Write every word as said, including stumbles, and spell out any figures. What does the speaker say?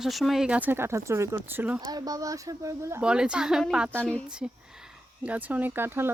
আসার সময় এই গাছে কাঁঠাল চুরি করছিল। আর বাবা আসার পর বলে বলে যে পাতা নিচ্ছি, গাছে অনেক কাঁঠাল।